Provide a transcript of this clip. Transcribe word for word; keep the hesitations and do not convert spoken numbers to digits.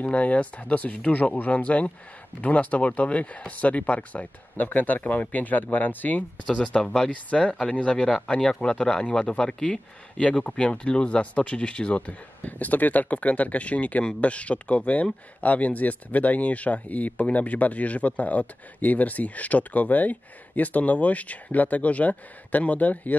Jest dosyć dużo urządzeń dwunastowoltowych z serii Parkside. Na wkrętarkę mamy pięć lat gwarancji. Jest to zestaw w walizce, ale nie zawiera ani akumulatora, ani ładowarki. I ja go kupiłem w dealu za sto trzydzieści złotych. Jest to wiertarko-wkrętarka z silnikiem bezszczotkowym, a więc jest wydajniejsza i powinna być bardziej żywotna od jej wersji szczotkowej. Jest to nowość, dlatego że ten model jest